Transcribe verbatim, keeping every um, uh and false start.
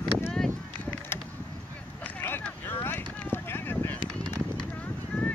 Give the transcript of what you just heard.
Good. Good. You're right. We're getting it there.